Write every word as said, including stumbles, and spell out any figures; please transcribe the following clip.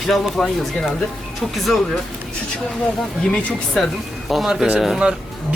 Pilavla falan yiyoruz genelde. Çok güzel oluyor. Şu çikolatalardan yemeyi çok isterdim. Ah Ama arkadaşlar be. bunlar.